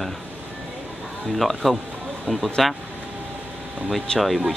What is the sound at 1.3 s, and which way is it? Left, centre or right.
Speech, centre.